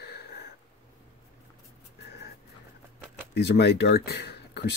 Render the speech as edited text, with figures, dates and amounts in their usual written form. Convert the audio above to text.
These are my Dark